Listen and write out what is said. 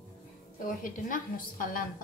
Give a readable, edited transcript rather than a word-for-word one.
ተወሒድና ክንውስኸላ ንኽእል።